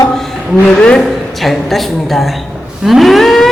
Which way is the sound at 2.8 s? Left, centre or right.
Centre.